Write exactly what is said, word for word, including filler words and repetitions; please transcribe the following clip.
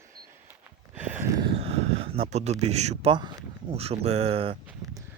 Наподобі щупа, ну, щоб.